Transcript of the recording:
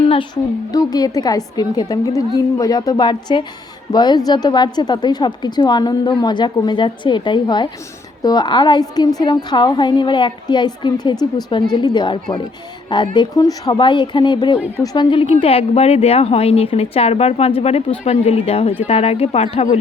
না শুদ্ধ গিয়ে থেকে আইসক্রিম খেতাম, কিন্তু দিন যত বাড়ছে, বয়স যত বাড়ছে, ততই সব কিছু আনন্দ মজা কমে যাচ্ছে, এটাই হয়। তো আর আইসক্রিম সেরকম খাওয়া হয়নি, এবারে একটি আইসক্রিম খেয়েছি পুষ্পাঞ্জলি দেওয়ার পরে। আর দেখুন সবাই এখানে এবারে পুষ্পাঞ্জলি কিন্তু একবারে দেওয়া হয়নি, এখানে চারবার পাঁচবারে পুষ্পাঞ্জলি দেওয়া হয়েছে। তার আগে পাঁঠা বলি।